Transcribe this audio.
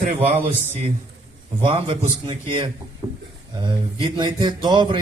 Витривалості вам, випускники, віднайти добрий.